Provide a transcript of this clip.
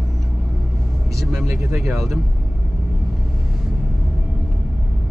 Bizim memlekete geldim.